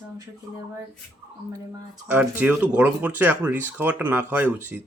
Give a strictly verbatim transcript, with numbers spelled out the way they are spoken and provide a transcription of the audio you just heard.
মাংস খেলে আবার মানে মাছ। আর যেহেতু গরম পড়ছে এখন, রিচ খাবারটা না খাওয়াই উচিত।